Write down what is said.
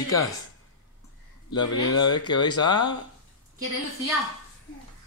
Chicas, la primera vez que vais a... ¿Quién es Lucía?